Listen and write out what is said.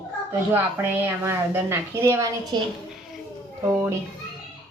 તો જો આપણે આમાં હળદર નાખી દેવાની છે થોડી.